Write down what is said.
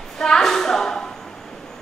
ଫ୍ରାନ୍ସର।